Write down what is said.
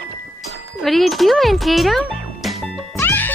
What are you doing, Tatum?